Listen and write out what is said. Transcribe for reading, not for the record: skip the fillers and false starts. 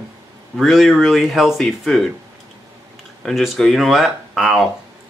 Really, really healthy food. And just go, you know what? Ow.